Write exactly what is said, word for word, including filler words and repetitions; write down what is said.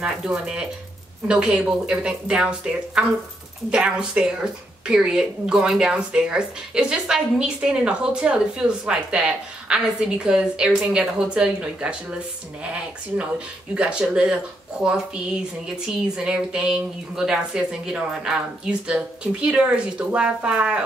Not doing that. No cable, everything downstairs. I'm downstairs, period. Going downstairs. It's just like me staying in a hotel. It feels like that, honestly, because everything at the hotel, you know, you got your little snacks, you know, you got your little coffees and your teas and everything. You can go downstairs and get on, um, use the computers, use the Wi-Fi.